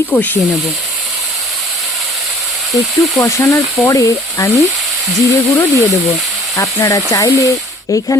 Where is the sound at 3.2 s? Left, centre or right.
Left.